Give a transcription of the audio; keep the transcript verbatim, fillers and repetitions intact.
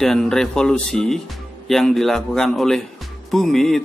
Dan revolusi yang dilakukan oleh bumi.